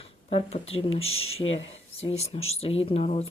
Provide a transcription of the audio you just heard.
Тепер потрібно ще, звісно ж, згідно розміру.